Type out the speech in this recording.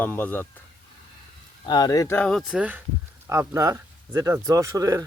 লম্বা জাত। আর এটা হচ্ছে আপনার যেটা যশোরের।